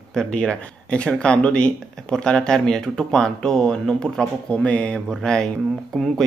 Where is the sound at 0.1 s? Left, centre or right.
Centre.